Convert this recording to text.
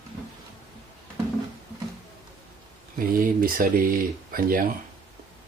Ini bisa dipanjang.